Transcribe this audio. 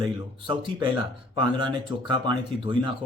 લઈ લો. સૌથી પહેલાં પાંદડાને ચોખ્ખા પાણીથી ધોઈ નાખો.